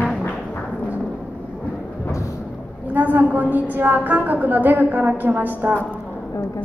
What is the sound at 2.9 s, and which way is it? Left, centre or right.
A woman's voice, right.